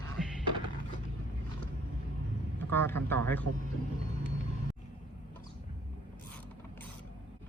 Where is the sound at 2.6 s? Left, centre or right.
Centre.